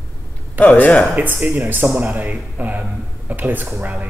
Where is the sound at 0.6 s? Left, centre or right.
Left.